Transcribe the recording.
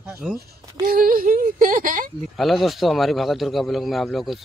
Hello दोस्तों, हमारी भगत Durga blog में आप लोगों को।